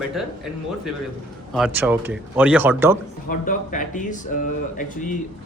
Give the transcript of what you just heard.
Better and more flavorable. अच्छा, okay. और ये hot dog? Hot dog patties actually.